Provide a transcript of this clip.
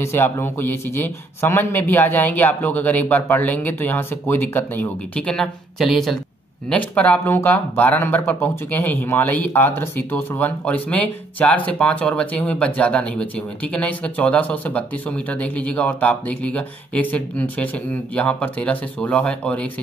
से आप लोगों को ये चीजें समझ में भी आ जाएंगी। आप लोग अगर एक बार पढ़ लेंगे तो यहाँ से कोई दिक्कत नहीं होगी, ठीक है ना। चलिए चलते नेक्स्ट पर आप लोगों का 12 नंबर पर पहुंच चुके हैं हिमालयी आर्द्र शीतोष्ण वन, और इसमें 4 से 5 और बचे हुए, बस ज्यादा नहीं बचे हुए, ठीक है ना। इसका 1400 से 3200 मीटर देख लीजिएगा और ताप देख लीजिएगा 1 से 6 यहाँ पर 13 से 16 है और 1 से।